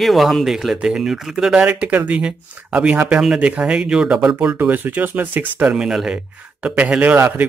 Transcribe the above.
वह हम देख लेते हैं। न्यूट्रल की तो डायरेक्ट कर दी है। अब यहाँ पे हमने देखा है कि जो double pole two way switch है उसमें 6 टर्मिनल है, तो पहले और आखिरी।